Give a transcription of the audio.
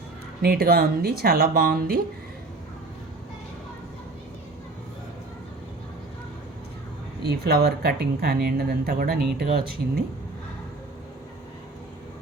నీట్గా ఉంది, చాలా బాగుంది. ఈ ఫ్లవర్ కటింగ్ కానివ్వండి, అదంతా కూడా నీట్గా వచ్చింది.